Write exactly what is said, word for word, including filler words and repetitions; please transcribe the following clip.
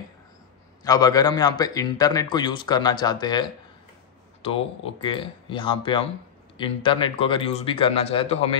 अब अगर हम यहाँ पे इंटरनेट को यूज़ करना चाहते हैं तो ओके, यहाँ पे हम इंटरनेट को अगर यूज़ भी करना चाहे तो हमें।